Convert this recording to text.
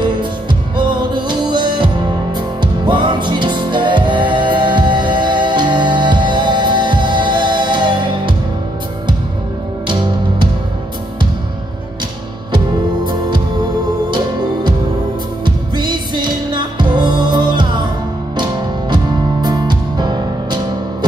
All the way, want you to stay. Reason I hold on.